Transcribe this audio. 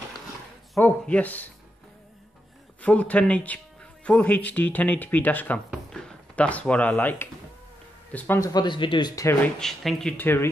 Oh yes, full HD 1080p dashcam. That's what I like. The sponsor for this video is Tarich. Thank you,